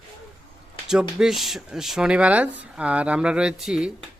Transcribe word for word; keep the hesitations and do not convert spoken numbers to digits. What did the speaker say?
চব্বিশ শনিবার আজ, আর আমরা রয়েছি।